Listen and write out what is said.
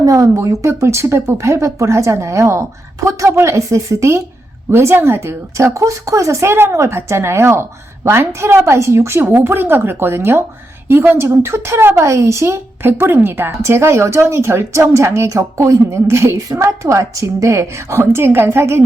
뭐 600불, 700불, 800불 하잖아요. Portable SSD, 외장하드. 제가 코스코에서 세일하는 걸 봤잖아요. 1테라바이트이 65불인가 그랬거든요. 이건 지금 2테라바이트이 100불입니다. 제가 여전히 결정장애 겪고 있는 게 이 스마트워치인데 언젠간 사겠.